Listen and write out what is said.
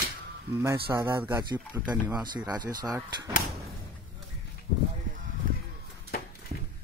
मैं सादात गाजीपुर का निवासी राजेश आठ।